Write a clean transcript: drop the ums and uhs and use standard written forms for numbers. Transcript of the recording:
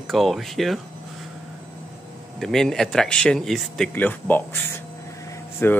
Go here. The main attraction is the Glovebox. So